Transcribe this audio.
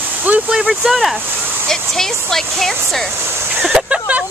Blue flavored soda. It tastes like cancer. Oh.